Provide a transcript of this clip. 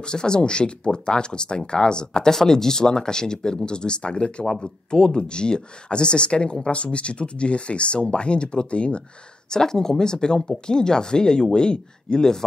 Você fazer um shake portátil quando está em casa, até falei disso lá na caixinha de perguntas do Instagram, que eu abro todo dia. Às vezes vocês querem comprar substituto de refeição, barrinha de proteína. Será que não compensa pegar um pouquinho de aveia e whey e levar?